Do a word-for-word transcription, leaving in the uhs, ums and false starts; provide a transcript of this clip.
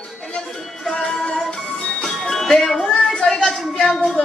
안녕하십니까. 네, 오늘 저희가 준비한 곡은.